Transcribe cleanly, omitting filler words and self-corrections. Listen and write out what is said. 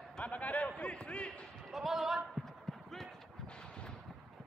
Main belakang dia. Switch, switch. Lawan, lawan. Switch.